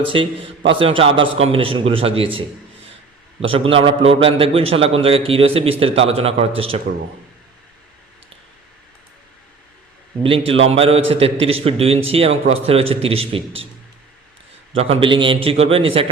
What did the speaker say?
করেছি, প্লাস এই অংশে আদার্স কম্বিনেশনগুলো সাজিয়েছি। দর্শক বন্ধু, আমরা ফ্লোর প্ল্যান দেখবো ইনশাল্লাহ, কোন জায়গায় কী রয়েছে বিস্তারিত আলোচনা করার চেষ্টা করব। বিল্ডিংটি লম্বায় রয়েছে 33 ফিট 2 ইঞ্চি এবং প্রস্থে রয়েছে 30 ফিট। যখন বিল্ডিংয়ে এন্ট্রি করবে, নিচে একটা